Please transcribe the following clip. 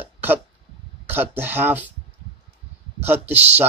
Cut the half, cut the side.